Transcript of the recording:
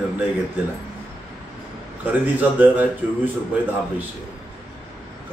निर्णय घेतलेला आहे. खरेदीचा दर आहे 24 रुपये 10 पैसे.